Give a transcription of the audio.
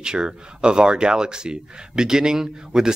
Of our galaxy, beginning with the